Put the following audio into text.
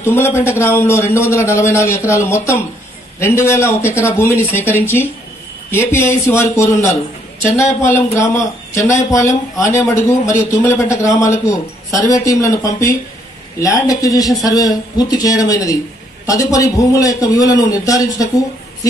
తుమ్మలపెంట గ్రామంలో 244 ఎకరాలు మొత్తం 2001 ఎకరా భూమిని సేకరించి ఏపీఐఐసీ వారు కోరున్నారు. చెన్నాయపాలెం, ఆనేమడుగు మరియు తుమ్మలపెంట గ్రామాలకు సర్వే టీంలను పంపి land acquisition survey పూర్తి చేయడమైనది. తదుపరి భూముల యొక్క విలువలను నిర్ధారించుటకు శ్రీ